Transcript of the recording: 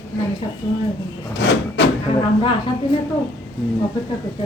মানে সবসময় এরকম। আর আমরা আসার দিনে তো অপেক্ষা করতে।